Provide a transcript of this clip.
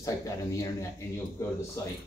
Type that in the internet and you'll go to the site.